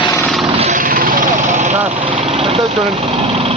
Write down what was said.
Sir, చూడండి.